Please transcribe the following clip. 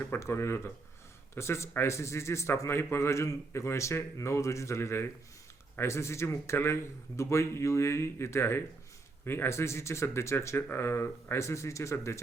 पटकावलेलं होतं. तसेच ICCची स्थापना ही 15 जून 1909 रोजी झालेली आहे. ICCचे मुख्यालय दुबई, UAE येथे आहे आणि ICCचे सध्याचे.